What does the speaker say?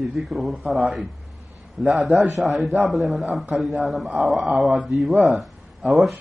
ذكره القرائن. لە ئەدای شاهیدا بڵێ من ئەم قەرینانەم ئاوا ئاوا دیوە، ئەوەش.